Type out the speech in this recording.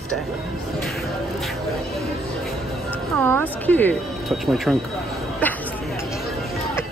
Oh, that's cute. Touch my trunk.